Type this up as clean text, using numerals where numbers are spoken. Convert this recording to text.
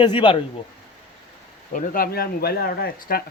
KG বার হইব। তাহলে তো আমি আর মোবাইলে আর একটা এক্সট্রা।